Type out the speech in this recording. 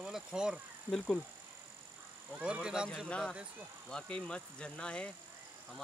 बोला खोर। बिल्कुल। खोर के नाम से बताते हैं इसको। वाकई मस्त झरना है।